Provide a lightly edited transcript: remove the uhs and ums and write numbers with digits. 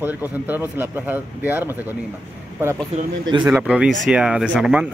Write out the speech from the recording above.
Poder concentrarnos en la Plaza de Armas de Conima, para posteriormente... Desde la provincia de San Román,